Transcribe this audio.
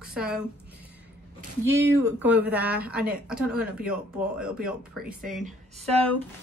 So you go over there, and I don't know when it'll be up, but it'll be up pretty soon. So.